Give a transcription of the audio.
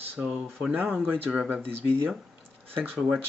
So for now I'm going to wrap up this video. Thanks for watching.